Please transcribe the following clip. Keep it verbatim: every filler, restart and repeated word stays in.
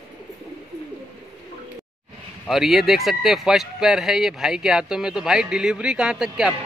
और ये देख सकते हैं फर्स्ट पैर है ये भाई के हाथों में। तो भाई डिलीवरी कहाँ तक क्या?